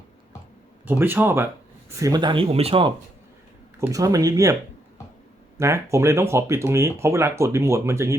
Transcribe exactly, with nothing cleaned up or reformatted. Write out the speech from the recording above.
ผมไม่ชอบอะเสียงมันดังนี้ผมไม่ชอบ ผมชอบมันเงียบๆนะ ผมเลยต้องขอปิดตรงนี้ เพราะเวลากดรีโมทมันจะเ